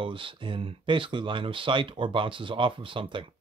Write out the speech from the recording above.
In basically line of sight or bounces off of something.